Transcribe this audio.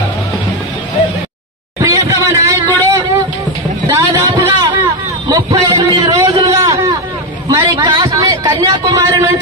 ప్రియతమ నాయకుడు దాదాపుగా 38 రోజులుగా మరి కాశ్మీర్ కన్యాకుమారి నుంచి.